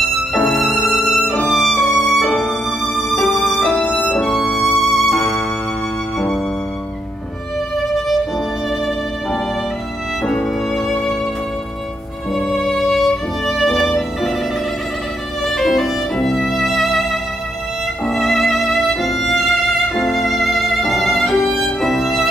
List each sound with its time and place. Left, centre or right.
0.0 s violin: centre
1.5 s music: centre
3.7 s music: centre
4.2 s music: centre
8.6 s music: centre
12.3 s music: centre
15.4 s violin: centre
18.0 s music: centre